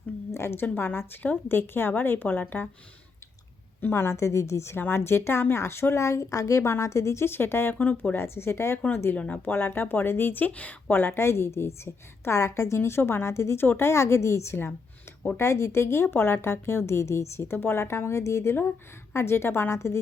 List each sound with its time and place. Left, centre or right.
0.3 s a woman's voice: left
3.9 s speech: left
4.8 s a woman's voice: left
7.3 s a woman's voice: left
7.8 s a woman's voice: left
8.1 s a woman's voice: left
9.1 s speech: left
9.4 s a woman's voice: left
10.4 s a woman's voice: left
10.9 s a woman's voice: left
13.6 s a woman's voice: left
19.1 s a woman's voice: left